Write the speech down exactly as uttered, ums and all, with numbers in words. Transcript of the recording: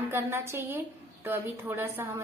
करना चाहिए। तो अभी थोड़ा सा हम।